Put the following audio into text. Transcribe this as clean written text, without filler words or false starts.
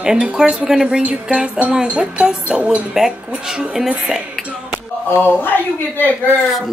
And of course, we're going to bring you guys along with us, so we'll be back with you in a sec. Uh-oh, how you get that, girl?